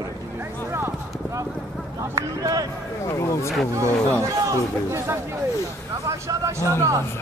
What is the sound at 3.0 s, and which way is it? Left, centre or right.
Speech, left.